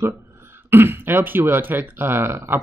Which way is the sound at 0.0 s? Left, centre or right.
Right.